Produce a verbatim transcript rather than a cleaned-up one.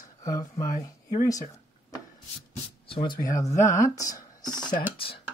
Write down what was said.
of my eraser. So once we have that set,